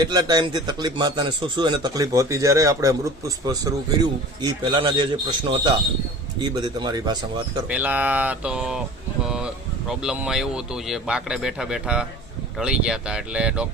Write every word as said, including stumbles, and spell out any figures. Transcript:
કેટલા ટાઈમથી તકલીફમાં હતા અને શું શું એને તકલીફ હતી? જ્યારે આપણે અમૃત પુષ્પ શરૂ કર્યું એ પહેલાના જે જે પ્રશ્નો હતા એ બધી તમારી ભાષામાં વાત કરો. પહેલાં તો પ્રોબ્લેમમાં એવું હતું જે બાકડે બેઠા બેઠા ઢળી ગયા હતા, એટલે.